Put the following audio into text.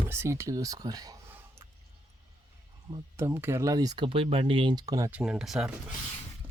సీట్లు చూసుకోరు మొత్తం. కేరళ తీసుకుపోయి బండి చేయించుకొని వచ్చిండంట సార్.